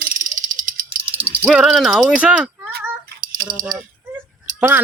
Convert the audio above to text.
Uy, ara na naong isa. Pangalan.